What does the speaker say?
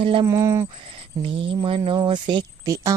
నీ మనోశక్తి.